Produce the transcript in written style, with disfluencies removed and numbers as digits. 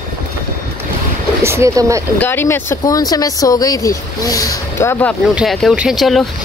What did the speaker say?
इसलिए तो मैं गाड़ी में सुकून से मैं सो गई थी, तो अब आपने उठाया कि उठे चलो।